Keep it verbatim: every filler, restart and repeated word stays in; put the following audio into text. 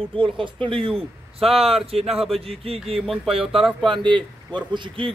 ټول خو ستړي یو. سهار چې نهه بجې کېږي، موږ په یو طرف باندې ورخوشي کېږو.